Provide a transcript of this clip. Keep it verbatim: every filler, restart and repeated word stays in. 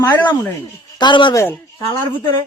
মাইরালাম মনে হয়। কার মারবেন? শালার ভিতরে।